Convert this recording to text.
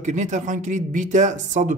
Kirinê terxan kirî bîte.